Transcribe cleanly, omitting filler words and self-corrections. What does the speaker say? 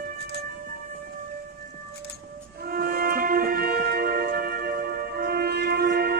(no speech)